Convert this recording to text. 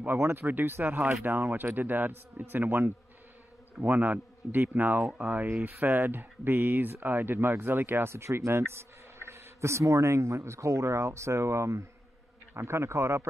I wanted to reduce that hive down, which I did that. It's in one deep now. I fed bees. I did my oxalic acid treatments this morning when it was colder out. So I'm kind of caught up.